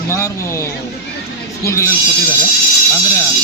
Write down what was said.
ಸುಮಾರು ಸ್ಕೂಲ್ಗಳಲ್ಲಿ ಕೊಟ್ಟಿದ್ದಾರೆ. ಅಂದರೆ.